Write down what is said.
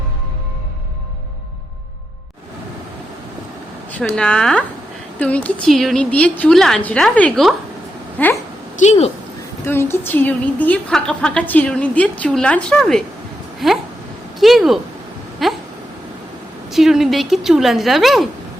সোনা, তুমি কি চিরুনি দিয়ে চুল আঁচড়াবে গো? হ্যাঁ, কি গো, তুমি কি চিরুনি দিয়ে, ফাঁকা ফাঁকা চিরুনি দিয়ে চুল আঁচড়াবে? হ্যাঁ, কি গো, হ্যাঁ, চিরুনি দিয়ে কি চুল আঁচড়াবে?